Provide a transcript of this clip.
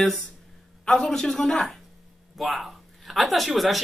I was hoping she was gonna die. Wow. I thought she was actually.